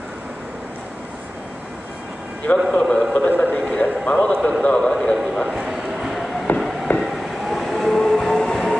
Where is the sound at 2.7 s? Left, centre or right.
Centre.